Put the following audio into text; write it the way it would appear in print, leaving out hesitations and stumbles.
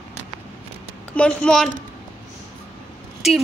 Come on, come on. Dude.